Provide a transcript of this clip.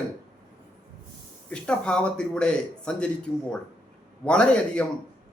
ഇഷ്ടഭാവത്തിലൂടെ സഞ്ചരിക്കുമ്പോൾ വളരെയധികം